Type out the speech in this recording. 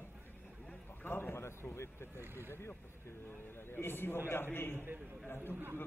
Par contre, on va la sauver peut-être avec les allures parce que elle a l'air. Et si vous regardez un tout petit peu.